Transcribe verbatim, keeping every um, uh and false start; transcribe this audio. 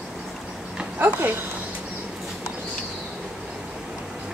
Okay.